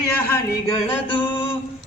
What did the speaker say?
ಹನಿಗಳದು.